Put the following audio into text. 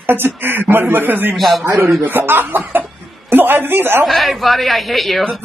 Money doesn't even have a I don't even follow you. No, the thing is, I don't. Hey, buddy, I hit you.